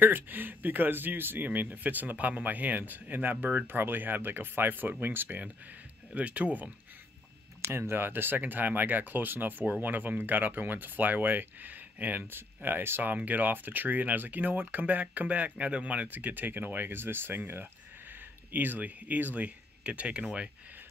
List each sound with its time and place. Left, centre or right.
0.0 s speech: right
7.6 s speech: right; by 20.2 s centre